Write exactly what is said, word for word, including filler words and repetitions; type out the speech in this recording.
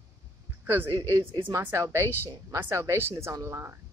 'Cause it, it's, it's my salvation. My salvation is on the line.